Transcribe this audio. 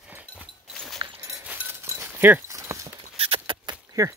Here. Here.